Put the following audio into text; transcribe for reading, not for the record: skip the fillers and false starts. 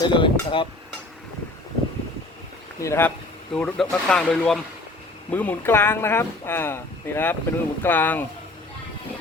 ได้เลยนะครับ นี่นะครับ ดูข้างๆโดยรวม มือหมุนกลางนะครับ นี่นะครับ เป็นมือหมุนกลาง